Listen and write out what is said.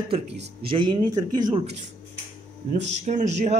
التركيز جاييني تركيز والكتف نفس الشكل من الجهة.